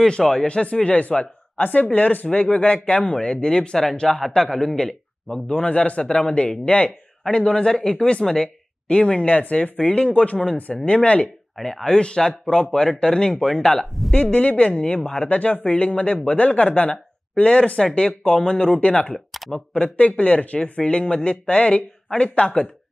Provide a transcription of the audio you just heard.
शॉ, यशस्वी जयस्वाल असे प्लेयर्स वेगवेगळ्या कॅम्पमुळे दिलीप सरांच्या हाताखालून गेले. मग 2017मध्ये इंडिया आणि 2021मध्ये टीम इंडियाचे फिल्डिंग कोच म्हणून संधी मिळाली आणि आयुष्यात proper turning point आला. टी दिलीप यांनी भारताच्या फिल्डिंगमध्ये बदल करताना प्लेयर्ससाठी एक कॉमन रुटीन आखलं. मग प्रत्येक प्लेयरची फिल्डिंगमधली तयारी आणि ताकद.